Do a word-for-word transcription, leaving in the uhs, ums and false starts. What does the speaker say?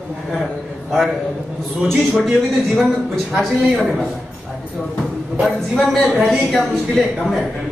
और सोच ही छोटी होगी तो जीवन में कुछ हासिल नहीं होने वाला। और जीवन में पहले ही क्या मुश्किलें कम है।